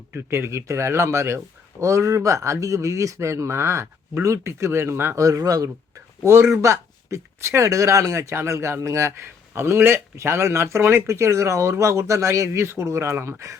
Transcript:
Twitter கிட்டர் எல்லாம் பாரு. 1 ரூபா அதிக வியூஸ் வேணுமா, ப்ளூ டிக்கு வேணுமா, 1 ரூபா கொடு. 1 ரூபா பிச்சை எடுக்கிறானுங்க சேனல்காரனுங்க. அவனுங்களே சேனல் நடத்துகிறவனே பிச்சை எடுக்கிறான். 1 ரூபா கொடுத்தா நிறைய வியூஸ் கொடுக்குறானாமா.